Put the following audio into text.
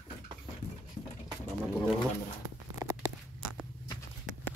Vamos a coger la cámara.